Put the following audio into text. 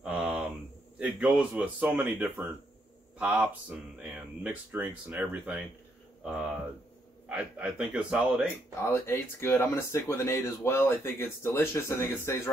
It goes with so many different pops and mixed drinks and everything. I think a solid 8. 8's good. I'm going to stick with an 8 as well. I think it's delicious. I think it stays